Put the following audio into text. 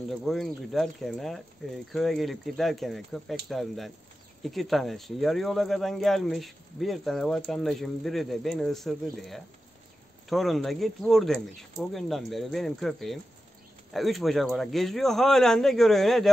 Koyun güderken, köye gelip giderken köpeklerinden iki tanesi yarı yola kadar gelmiş. Bir tane vatandaşın biri de beni ısırdı diye torunla git vur demiş. O günden beri benim köpeğim üç bacak olarak geziyor. Halen de görevine devam.